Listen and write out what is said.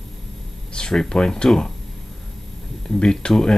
3.2. B2